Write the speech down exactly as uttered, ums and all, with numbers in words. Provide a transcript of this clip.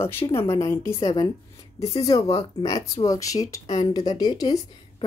Worksheet number ninety-seven. This is your work maths worksheet and the date is